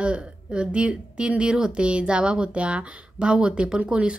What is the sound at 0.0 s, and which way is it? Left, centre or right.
A woman's voice, right.